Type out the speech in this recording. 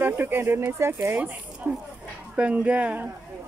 Produk Indonesia, guys. Bangga.